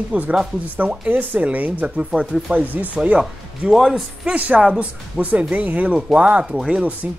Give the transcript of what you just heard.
Os gráficos estão excelentes, a 343 faz isso aí, ó, de olhos fechados, você vê em Halo 4, Halo 5.